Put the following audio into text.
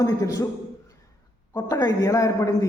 తెలుసు. కొత్తగా ఇది ఎలా ఏర్పడింది?